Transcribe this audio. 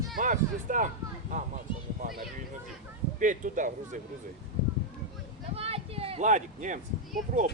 Макс, десь там. А, Макса нема на лівій нозі. Петь, туди, грузи, грузи. Владик, немці, попробуй.